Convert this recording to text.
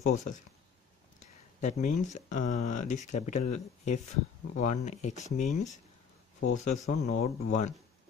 Forces. That means this capital F1x means forces on node 1.